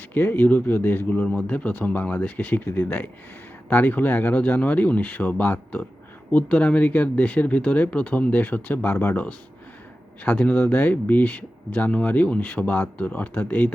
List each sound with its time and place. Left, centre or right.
0.1 s speech: left